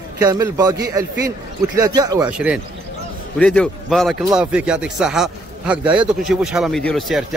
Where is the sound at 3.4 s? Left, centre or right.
Centre.